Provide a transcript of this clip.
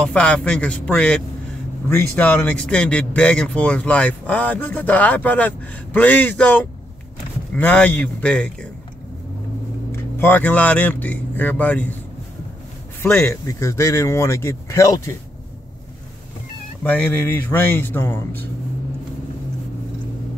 Five fingers spread, reached out and extended, begging for his life. Please don't. Now you begging. Parking lot empty. Everybody's fled because they didn't want to get pelted by any of these rainstorms.